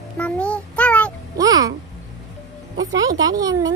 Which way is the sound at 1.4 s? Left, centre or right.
Centre.